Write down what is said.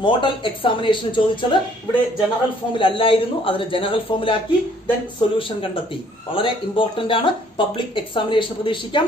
Model examination ചോദിച്ചത് ഇവിടെ general ഫോമിലല്ലായിരുന്നു, അതിനെ ജനറൽ ഫോമിലാക്കി then solution കണ്ടെത്തി. വളരെ ഇമ്പോർട്ടന്റ് ആണ്, പബ്ലിക് എക്സാമിനേഷൻ പ്രതീക്ഷിക്കാം.